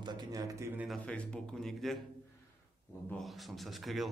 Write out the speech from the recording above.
Taký neaktívny na Facebooku nikde, lebo som sa skryl.